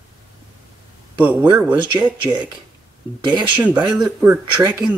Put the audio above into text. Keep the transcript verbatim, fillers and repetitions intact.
But where was Jack Jack? Dash and Violet were tracking